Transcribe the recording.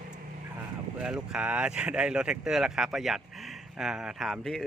เพื่อลูกค้าจะได้รถแทรกเตอร์ราคาประหยัด ถามที่